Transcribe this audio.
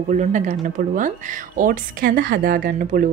ඔයගොල්ලන්ට ගන්න පුළුවන්. ඕට්ස් කැඳ හදාගන්න පුළුවන්.